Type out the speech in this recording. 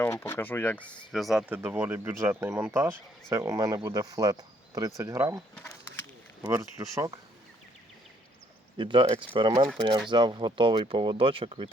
Я вам покажу, як зв'язати доволі бюджетний монтаж. Це у мене буде флет 30 грам, вертлюжок. І для експерименту я взяв готовий поводочок від